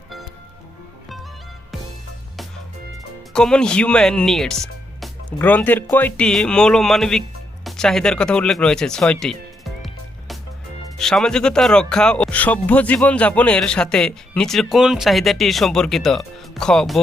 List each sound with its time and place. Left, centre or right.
3.3 s speech: centre
9.2 s music: centre
10.9 s speech: centre